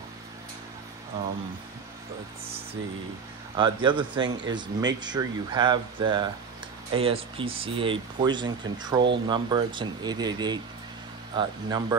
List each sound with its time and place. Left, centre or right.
3.5 s speech: centre